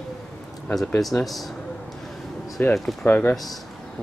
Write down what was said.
as a business. So yeah, good progress.